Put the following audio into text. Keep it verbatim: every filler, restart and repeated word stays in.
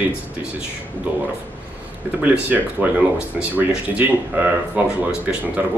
тридцать тысяч долларов. Это были все актуальные новости на сегодняшний день. Вам желаю успешной торговли.